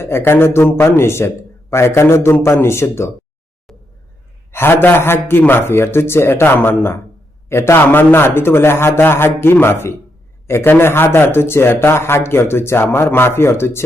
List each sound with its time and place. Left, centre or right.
0.0 s speech: left
3.7 s a sound: centre
4.5 s a man's voice: left